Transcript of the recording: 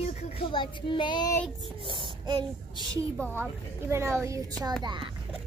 You could collect Megs and Chibob, even though you saw that.